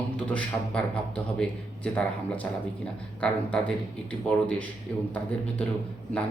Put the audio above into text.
অন্তত 7 বার ভাবতে হবে যে তারা হামলা চালাবে কিনা, কারণ তাদের একটি বড় দেশ এবং তাদের ভেতরেও নানা।